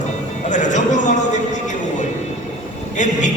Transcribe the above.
હવે રજોગુણ વાળો વ્યક્તિ કેવો હોય? એ.